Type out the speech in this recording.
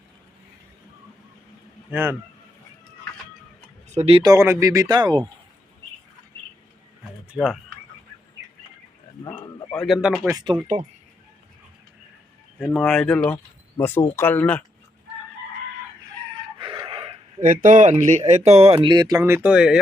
Yan. So dito ako nagbibitaw. Ayan siya. Ayan, napakaganda ng pwestong to. Yan mga idol, oh. Masukal na. Ito, ang liit lang nito eh.